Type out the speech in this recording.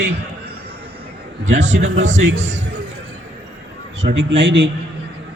Jersey number 6 সঠিক লাইনে।